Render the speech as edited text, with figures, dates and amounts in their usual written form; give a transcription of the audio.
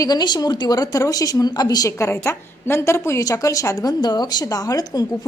गणेश मूर्तीवर अथर्वशीर्ष म्हणून अभिषेक करायचा. नंतर पूजेच्या कलशात गंध, अक्षदा, हळद, कुंकू.